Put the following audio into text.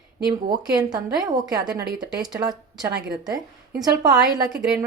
ನಿಮ್ಗೆ ಓಕೆ ಅಂತಂದರೆ ಓಕೆ, ಅದೇ ನಡೆಯುತ್ತೆ, ಟೇಸ್ಟ್ ಎಲ್ಲ ಚೆನ್ನಾಗಿರುತ್ತೆ. ಇನ್ನು ಸ್ವಲ್ಪ ಆಯಿಲ್ ಹಾಕಿ ಗ್ರೈಂಡ್.